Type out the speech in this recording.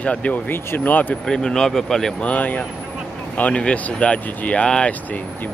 Já deu 29 prêmios Nobel para a Alemanha, a Universidade de Einstein, de